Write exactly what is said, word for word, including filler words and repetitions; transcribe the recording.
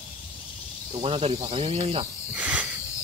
Qué buen aterrizaje. Mira, mira, mira.